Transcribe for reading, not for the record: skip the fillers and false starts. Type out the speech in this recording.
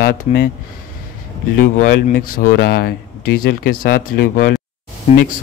साथ में lube oil mix हो रहा है। डीजल के साथ lube oil mix.